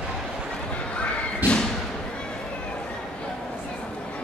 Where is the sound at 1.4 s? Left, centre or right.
Right.